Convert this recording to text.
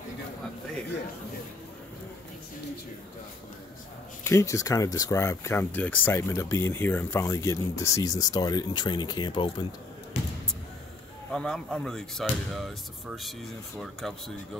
Can you just kind of describe kind of the excitement of being here and finally getting the season started and training camp opened? I'm really excited. It's the first season for the Capital City.